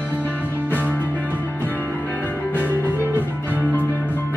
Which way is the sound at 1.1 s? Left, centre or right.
Right.